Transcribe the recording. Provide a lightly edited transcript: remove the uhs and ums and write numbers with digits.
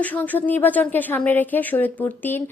সংসদ নির্বাচনকে সামনে রেখে শরীয়তপুর ৩।